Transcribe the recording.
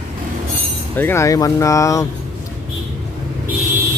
Thì cái này mình.